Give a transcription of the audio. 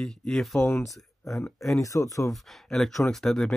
Earphones, and any sorts of electronics that they